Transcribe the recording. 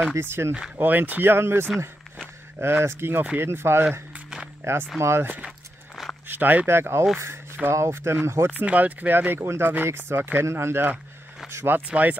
Ein bisschen orientieren müssen. Es ging auf jeden Fall erstmal steil bergauf. Ich war auf dem Hotzenwald-Querweg unterwegs, zu erkennen an der schwarz-weiß